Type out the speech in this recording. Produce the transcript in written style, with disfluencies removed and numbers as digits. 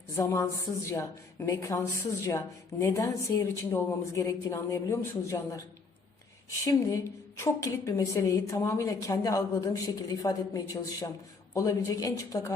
Zamansızca, mekansızca neden seyir içinde olmamız gerektiğini anlayabiliyor musunuz canlar? Şimdi çok kilit bir meseleyi tamamıyla kendi algıladığım şekilde ifade etmeye çalışacağım. Olabilecek en çıplak.